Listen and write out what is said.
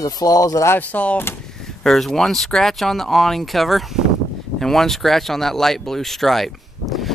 The flaws that I saw, there's one scratch on the awning cover and one scratch on that light blue stripe.